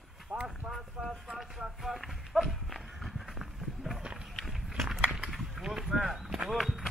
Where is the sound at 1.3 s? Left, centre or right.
Centre.